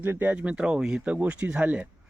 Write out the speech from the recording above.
त्याच मित्रांनो, हिथं गोष्टी झाल्या.